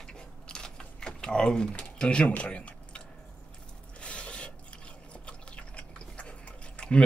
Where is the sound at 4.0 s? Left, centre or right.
Left.